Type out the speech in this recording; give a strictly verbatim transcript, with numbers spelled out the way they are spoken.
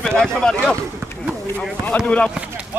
Ask somebody else. I do what I.